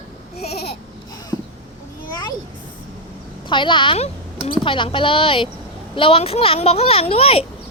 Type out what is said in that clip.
Nice. ถอยหลังถอยหลังไปเลย ระวังข้างหลังมองข้างหลังด้วย